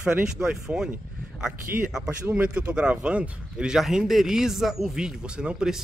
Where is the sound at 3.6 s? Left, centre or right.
Centre.